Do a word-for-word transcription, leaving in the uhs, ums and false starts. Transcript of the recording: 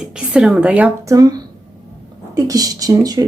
İki sıramı da yaptım. Dikiş için şöyle.